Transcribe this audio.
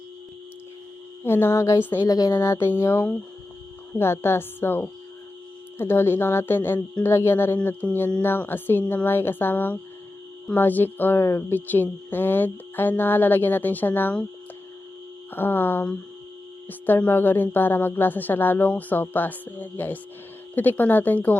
Ayan na nga guys, nailagay na natin yung gatas. So, halu-haluin lang natin and nalagyan na rin natin yan ng asin na may kasamang magic or bitchin. And ayan na nga, lalagyan natin siya ng star margarine para maglasa siya lalong sopas. Ayan guys. Titikman natin kung